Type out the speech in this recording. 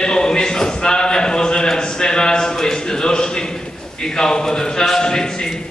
Ovog misa slavlja pozdravljam sve vas koji ste došli i kao hodočasnici.